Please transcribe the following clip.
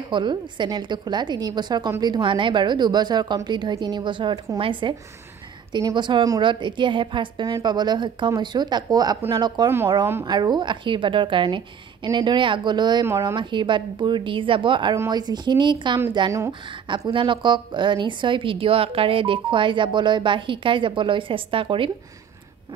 হ'ল চেনেলটো খোলা, 3 বছৰ কমপ্লিট হোৱা নাই বাৰু, 2 বছৰ কমপ্লিট হৈ 3 বছৰত সোমাইছে। 3 বছৰৰ মূৰত এতিয়াহে ফাৰ্ষ্ট পে'মেণ্ট পাবলৈ সক্ষম হৈছোঁ, তাকো আপোনালোকৰ মৰম আৰু আশীৰ্বাদৰ কাৰণে। এনেদৰে আগলৈ মৰম আশীৰ্বাদবোৰ দি যাব আৰু মই যিখিনি কাম জানো আপোনালোকক নিশ্চয় ভিডিঅ' আকাৰে দেখুৱাই যাবলৈ বা শিকাই যাবলৈ চেষ্টা কৰিম।